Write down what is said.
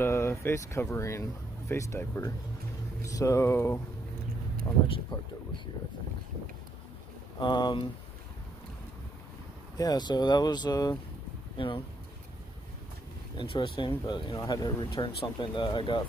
A face covering, face diaper. So I'm actually parked over here, I think. Yeah, so that was, you know, interesting, but, you know, I had to return something that I got.